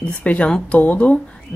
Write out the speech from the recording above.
Despejando todo.